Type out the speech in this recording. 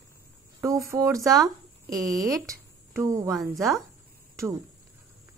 2 4s are 8, 2 1s are 2.